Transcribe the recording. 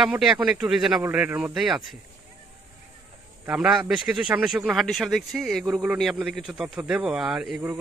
মোটামুটি এখন একটু রিজনেবল রেটের মধ্যেই আছে। তা আমরা বেশ কিছু সামনে শুকনো হাড্ডি সার দেখছি, এই গরুগুলো নিয়ে আপনাদের কিছু তথ্য দেব। আর এই গরুগুলো।